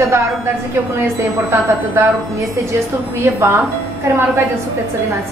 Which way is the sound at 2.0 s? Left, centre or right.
Right.